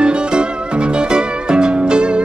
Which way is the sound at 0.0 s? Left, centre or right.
Right.